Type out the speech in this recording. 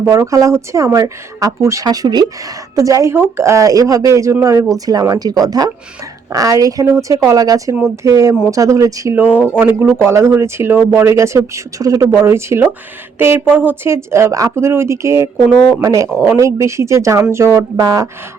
বড় খালা হচ্ছে আমার আপুর শাশুড়ি। তো যাই হোক, এভাবে এই জন্য আমি বলছিলাম আন্টির কথা। আর এখানে হচ্ছে কলা গাছের মধ্যে মোচা ধরেছিল, অনেকগুলো কলা ধরেছিল, বড়ই গাছে ছোট ছোট বড়ই ছিল। তো এরপর হচ্ছে আপুদের ওইদিকে কোনো মানে অনেক বেশি যে যানজট বা